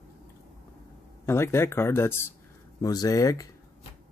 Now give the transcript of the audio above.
I like that card. That's Mosaic.